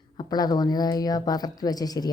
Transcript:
അപ്പോഴാണ് തോന്നിയത്, അയ്യോ, ആ പാത്രത്തിൽ വെച്ചാൽ ശരിയാ.